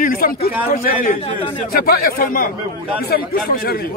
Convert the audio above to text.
Nous sommes tous concernés. C'est pas eux seulement. Nous sommes tous concernés.